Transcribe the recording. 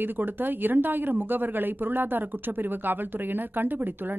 செய்து கொடுத்த 2000 முகவர்களை பொருளாதார குற்றப்பிரிவு காவல்துறையினர் கண்டுபிடித்துள்ளனர்.